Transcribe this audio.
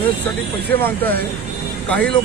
साठी पैसे मागताय काही लोक.